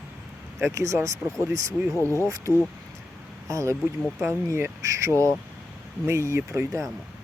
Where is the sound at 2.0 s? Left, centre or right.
Left.